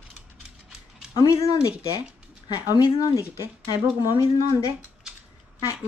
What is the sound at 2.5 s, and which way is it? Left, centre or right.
Speech, left.